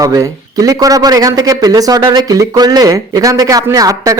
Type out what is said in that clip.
হবে। ক্লিক করার পর এখান থেকে প্লেস অর্ডারে ক্লিক করলে এখান থেকে আপনি 8 টাকা।